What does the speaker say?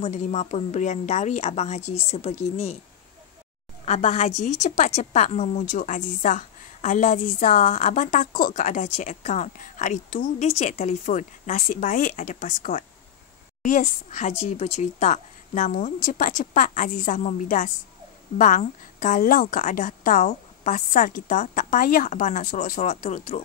Menerima pemberian dari Abang Haji sebegini. Abang Haji cepat-cepat memujuk Azizah. Alah Azizah, abang takut Kak Ada cek akaun. Hari tu dia cek telefon. Nasib baik ada paskod. Serius Haji bercerita. Namun cepat-cepat Azizah membidas. Bang, kalau Kak Adah tahu pasal kita, tak payah abang nak sorok-sorok teruk-teruk.